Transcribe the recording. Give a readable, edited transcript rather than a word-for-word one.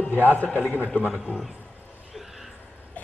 ధ్యాస కలిగినట్టు మనకు.